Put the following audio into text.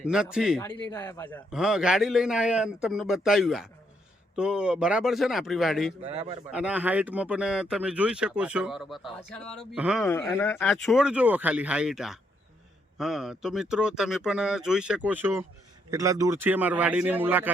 નથી. ગાડી લઈને આવ્યા પાછા. હા, ગાડી લઈને આવ્યા અને તમને બતાવ્યું આ. તો બરાબર છે ને આપણી વાડી? બરાબર. અને આ હાઈટમાં પણ તમે જોઈ શકો છો. પાછળ વાળો બી. હા, અને આ છોડ જુઓ ખાલી હાઈટ આ. હા, તો મિત્રો, તમે પણ જોઈ શકો છો, એટલા દૂરથી અમારી વાડીની મુલાકાત.